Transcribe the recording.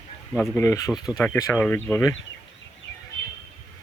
মাছগুলো সুস্থ থাকে স্বাভাবিকভাবে।